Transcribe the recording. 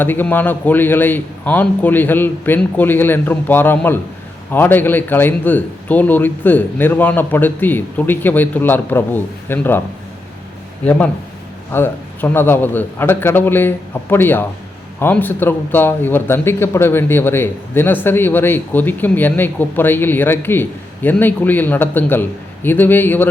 அதிகமான கோழிகளை ஆண் கோழிகள் பெண் கோழிகள் என்றும் பாராமல் ஆடைகளை களைந்து தோல் உரித்து நிர்வாணப்படுத்தி துடிக்க வைத்துள்ளார் பிரபு என்றார். யமன் சொன்னதாவது: அடக்கடவுளே, அப்படியா? ஆம் சித்திரகுப்தா, இவர் தண்டிக்கப்பட வேண்டியவரே. தினசரி இவரை கொதிக்கும் எண்ணெய் கொப்பரையில் இறக்கி எண்ணெய் குளியல் நடத்துங்கள். இதுவே இவர்.